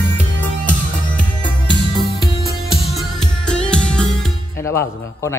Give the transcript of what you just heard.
Em đã bảo rồi mà, con này.